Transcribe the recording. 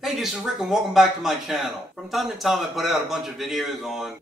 Hey, this is Rick and welcome back to my channel. From time to time I put out a bunch of videos on